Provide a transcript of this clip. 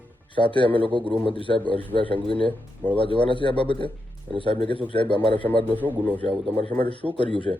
સાથે અમે લોકો ગૃહમંત્રી સાહેબ હર્ષભાઈ સંઘવીને મળવા જવાના છે આ બાબતે અને સાહેબને કહીશું કે સાહેબ, અમારા સમાજનો શું ગુનો છે? આવું તમારા સમાજે શું કર્યું છે?